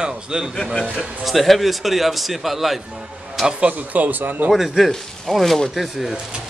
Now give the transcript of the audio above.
Pounds, literally, man. It's the heaviest hoodie I've ever seen in my life, man. I fuck with clothes, I know. But what is this? I want to know what this is.